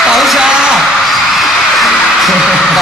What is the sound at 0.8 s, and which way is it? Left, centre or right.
Music, centre.